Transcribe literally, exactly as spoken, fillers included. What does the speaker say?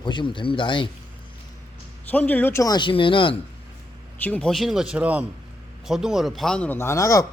보시면 됩니다. 손질 요청하시면은 지금 보시는 것처럼 고등어를 반으로 나눠 갖고.